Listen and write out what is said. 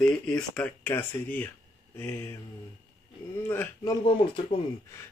De esta cacería. No los voy a molestar con